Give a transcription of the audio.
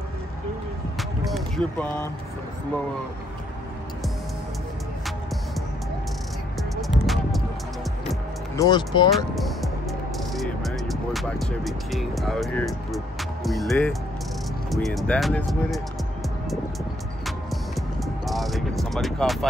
Drip on from the flow up. North Park. Yeah, man, your boy Black Chevy King out here. We lit. We in Dallas with it. Somebody called.